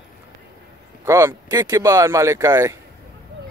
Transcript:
Come, kick the ball, Malachi.